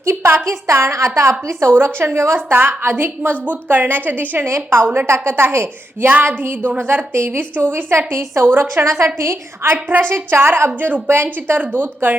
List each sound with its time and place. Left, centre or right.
0.0 s a sound: right
0.4 s a woman's voice: right
1.7 s a woman's voice: right
2.5 s a woman's voice: right
4.4 s a woman's voice: right
10.0 s a woman's voice: right